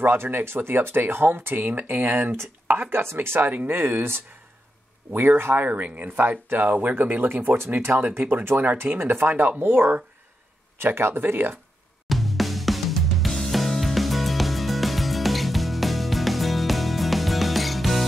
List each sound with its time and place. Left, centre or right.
0.0 s speech: right
3.3 s speech: right
12.1 s music: centre